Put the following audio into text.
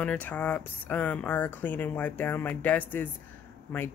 Countertops are clean and wiped down. My desk is